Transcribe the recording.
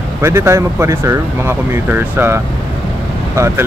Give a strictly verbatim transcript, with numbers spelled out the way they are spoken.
Pwede tayo magpa-reserve mga commuters sa uh,